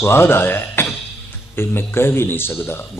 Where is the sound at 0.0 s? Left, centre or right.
Left.